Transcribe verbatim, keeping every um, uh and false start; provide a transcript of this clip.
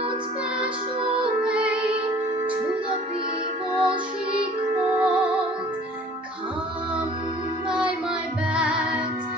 Own special way to the people she calls. Come buy my bags.